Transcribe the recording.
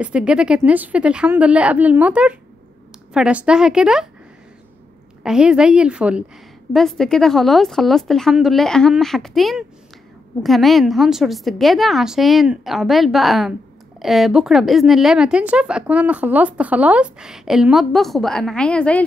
السجادة كانت نشفت الحمد لله قبل المطر، فرشتها كده اهي زي الفل. بس كده خلاص خلصت الحمد لله اهم حاجتين، وكمان هنشر السجادة عشان عقبال بقى بكرة بإذن الله ما تنشف أكون أنا خلصت خلاص المطبخ وبقى معايا زي.